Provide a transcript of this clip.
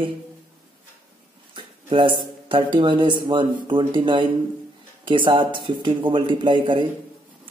Plus 30 minus 1 29 के साथ 15 को मल्टीप्लाई करें।